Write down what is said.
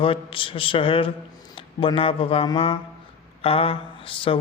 સ્વચ્છ શહેર બનાવવામાં આ.